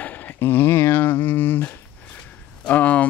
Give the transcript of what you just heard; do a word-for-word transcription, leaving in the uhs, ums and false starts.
And um,